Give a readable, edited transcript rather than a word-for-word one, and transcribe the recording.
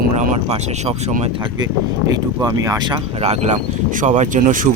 তোমরা আমার পাশে সব সময় থাকবে, এইটুকু আমি আশা রাখলাম। সবার জন্য শুভ।